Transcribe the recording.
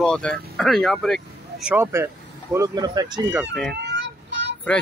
बहुत है। यहाँ पर एक शॉप है, वो लोग मैन्युफैक्चरिंग करते हैं। फ्रेश।